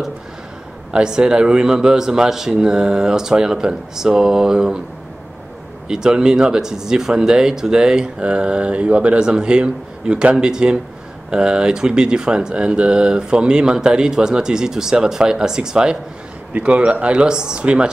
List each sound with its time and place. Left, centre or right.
0.9 s speech: centre
5.9 s speech: centre
16.5 s speech: right